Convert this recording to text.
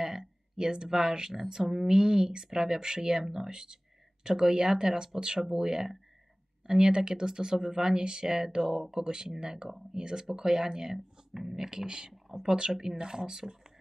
jest ważne, co mi sprawia przyjemność, czego ja teraz potrzebuję, a nie takie dostosowywanie się do kogoś innego i zaspokojanie jakichś potrzeb innych osób.